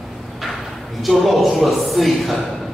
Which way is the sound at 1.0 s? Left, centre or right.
Centre.